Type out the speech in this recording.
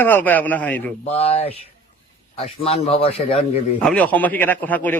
ভাল পায় আপোনাৰ হাঁহিটো। বাছ, আয়ুষ্মান ভৱ, চিৰঞ্জীৱী। আপুনি অসমবাসীক এটা কথা কৈ দিয়ক।